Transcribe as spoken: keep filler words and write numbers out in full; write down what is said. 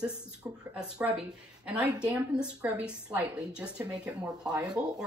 This is a scrubby, and I dampen the scrubby slightly just to make it more pliable, or